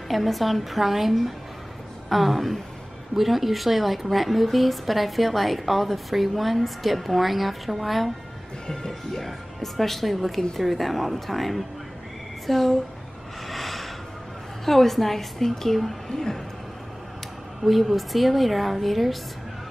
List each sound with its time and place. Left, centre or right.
0.1 s a woman's voice: centre
9.1 s a woman's voice: centre
13.5 s a sound: centre
14.6 s a woman's voice: centre
16.1 s speech: centre
17.6 s a woman's voice: centre